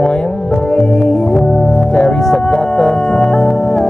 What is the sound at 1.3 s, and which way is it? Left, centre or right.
Organ, centre.